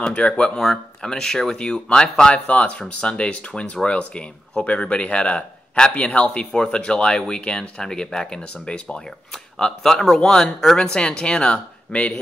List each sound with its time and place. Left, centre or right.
0.0 s speech: centre